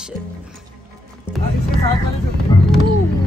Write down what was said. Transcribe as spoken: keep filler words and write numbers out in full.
Shit.